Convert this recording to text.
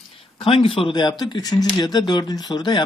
Hangi soruda yaptık? Üçüncü ya da dördüncü soruda yaptık.